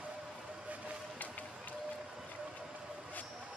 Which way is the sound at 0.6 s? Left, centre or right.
Right.